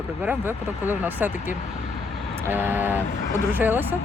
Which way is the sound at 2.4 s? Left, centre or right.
Centre.